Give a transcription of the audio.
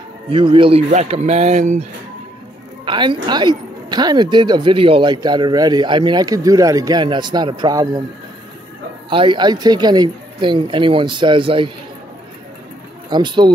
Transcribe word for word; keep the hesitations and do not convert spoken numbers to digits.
You really recommend? I, I kind of did a video like that already. I mean, I could do that again. That's not a problem. I, I take anything anyone says. I, I'm still